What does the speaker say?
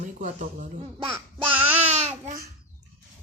ไม่กลัวตกแล้วลูก บะบะ